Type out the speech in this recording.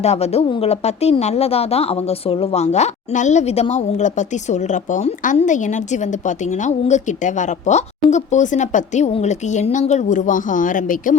அதாவது உங்களை பற்றி நல்லதாக தான் அவங்க சொல்லுவாங்க. நல்ல விதமாக உங்களை பற்றி சொல்கிறப்போ அந்த எனர்ஜி வந்து பார்த்தீங்கன்னா உங்ககிட்ட வரப்போ உங்கள் பர்சனை பற்றி உங்களுக்கு எண்ணங்கள் உருவாக ஆரம்பிக்கும்.